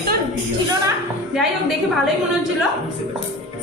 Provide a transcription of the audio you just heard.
তো ছিল না, যাই হোক দেখে ভালোই মনে হচ্ছিল।